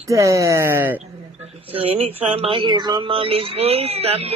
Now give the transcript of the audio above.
That. So anytime I hear my mommy's voice, I'm